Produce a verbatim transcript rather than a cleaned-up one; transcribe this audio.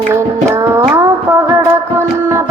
నిన్ను పొగడకున్న.